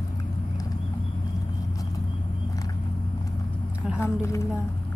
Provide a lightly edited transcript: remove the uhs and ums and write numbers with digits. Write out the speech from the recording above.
Alhamdulillah.